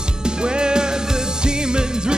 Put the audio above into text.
Where the demons.